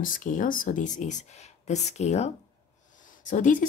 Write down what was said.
Scale. So this is the scale. So this is